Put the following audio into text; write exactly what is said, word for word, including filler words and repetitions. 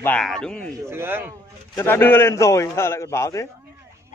Bà đúng sướng. Cho ta đưa lên rồi, giờ lại còn bảo thế.